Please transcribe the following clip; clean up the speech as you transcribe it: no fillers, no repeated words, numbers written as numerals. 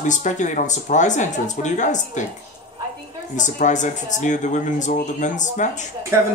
Speculate on surprise entrants. What do you guys think? Any surprise entrants in either the women's or the men's match? Kevin.